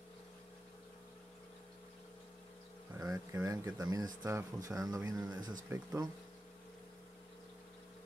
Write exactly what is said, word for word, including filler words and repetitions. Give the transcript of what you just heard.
Para ver, que vean que también está funcionando bien en ese aspecto.